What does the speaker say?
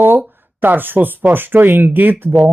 তার সুস্পষ্ট ইঙ্গিত বহন।